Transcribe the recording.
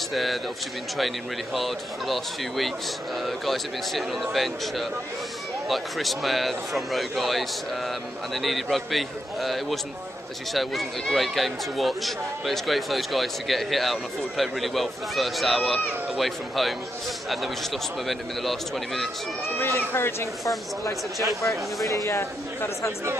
There that obviously been training really hard for the last few weeks. Guys have been sitting on the bench, like Chris Mayer, the front row guys, and they needed rugby. It wasn't, as you say, it wasn't a great game to watch, but it's great for those guys to get a hit out, and I thought we played really well for the first hour away from home, and then we just lost momentum in the last 20 minutes. Really encouraging performance of the likes of Joe Burton, who really got his hands in the